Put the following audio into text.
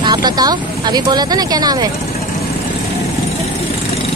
आप बताओ, अभी बोला था ना क्या नाम है?